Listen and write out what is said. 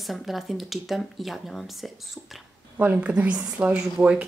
Sam da nastavim da čitam i javljam vam se sutra. Volim kada mi se slažu boje.